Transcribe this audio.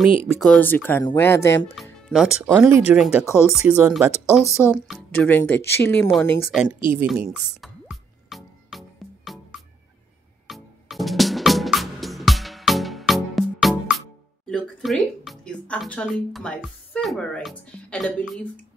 Me, because you can wear them not only during the cold season but also during the chilly mornings and evenings. Look 3 is actually my favorite, and I believe